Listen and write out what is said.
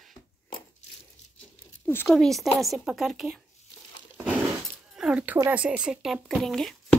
उसको भी इस तरह से पकड़ के और थोड़ा सा ऐसे टैप करेंगे।